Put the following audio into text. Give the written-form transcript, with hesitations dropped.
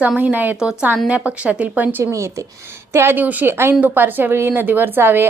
महिना येतो, चांदण्या पक्षातील पंचमी येते. त्या दिवशी ऐन दुपारच्या वेळी नदीवर जावे.